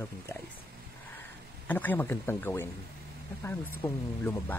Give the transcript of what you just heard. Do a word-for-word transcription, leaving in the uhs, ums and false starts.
Gawin, guys? Ano kaya magandang gawin? Parang gusto kong lumabas.